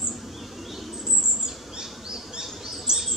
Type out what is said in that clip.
(no speech)